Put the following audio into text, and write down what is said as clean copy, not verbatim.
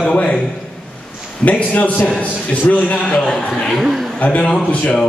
The way, makes no sense. It's really not relevant to me. I've been off the show.